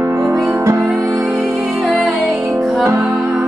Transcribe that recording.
When we wake up.